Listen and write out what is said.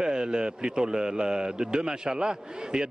Plutôt demain إن شاء الله.